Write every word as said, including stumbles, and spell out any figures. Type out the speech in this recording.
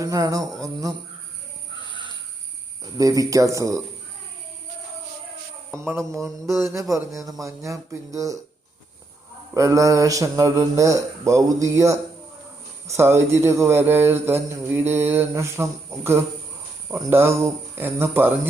കാർഡിനാണ് ഒന്നും ലഭിക്കാത്തത്. നമ്മൾ മുൻപ് തന്നെ പറഞ്ഞത് മഞ്ഞ, പിങ്ക്, വെള്ള റേഷൻ കാർഡിന്റെ ഭൗതിക സാഹചര്യമൊക്കെ വിലയിരുത്താൻ വീട് അന്വേഷണം ഒക്കെ ഉണ്ടാകും എന്ന് പറഞ്ഞ്.